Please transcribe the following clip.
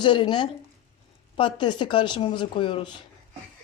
Üzerine patatesli karışımımızı koyuyoruz.